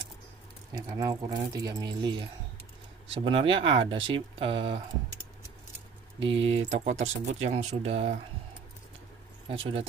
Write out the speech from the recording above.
Ya, karena ukurannya 3 mili ya. Sebenarnya ada sih di toko tersebut yang sudah.